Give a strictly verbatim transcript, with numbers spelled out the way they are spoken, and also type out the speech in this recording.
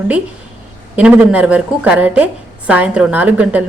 నుండి ఎనిమిదిన్నర వరకు కరాటే, సాయంత్రం నాలుగు గంటల.